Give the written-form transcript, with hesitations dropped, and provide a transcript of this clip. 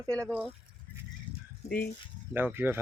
ফেলে দেবো। দি। দেখো কীভাবে।